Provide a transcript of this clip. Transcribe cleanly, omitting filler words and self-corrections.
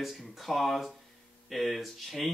This can cause is change.